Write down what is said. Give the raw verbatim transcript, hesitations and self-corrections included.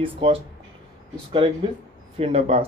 Is cost is correct bill, three and a half.